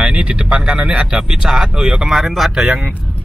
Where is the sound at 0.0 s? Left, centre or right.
Right.